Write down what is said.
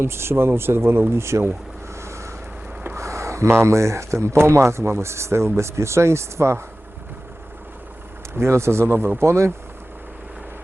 Przeszywaną czerwoną nicią. Mamy tempomat, mamy systemy bezpieczeństwa, wielosezonowe opony.